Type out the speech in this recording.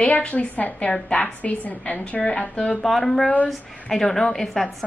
They actually set their backspace and enter at the bottom rows. I don't know if that's